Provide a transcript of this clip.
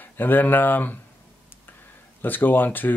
And then let's go on to